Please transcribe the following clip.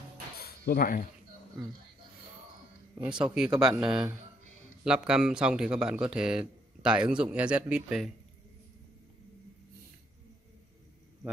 Số thoại này. Ừ. Sau khi các bạn lắp cam xong thì các bạn có thể tải ứng dụng EZVIZ về.